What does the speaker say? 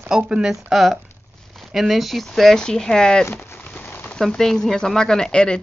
Open this up. And then she says she had some things in here, so I'm not going to edit.